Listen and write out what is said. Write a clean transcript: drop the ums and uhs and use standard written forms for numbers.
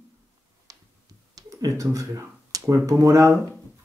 Esto en cero. Cuerpo morado.